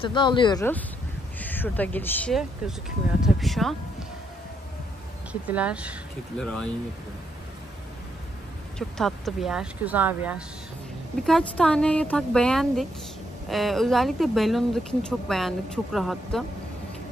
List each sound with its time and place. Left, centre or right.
0.0 s speech: centre
5.3 s speech: centre
8.7 s speech: centre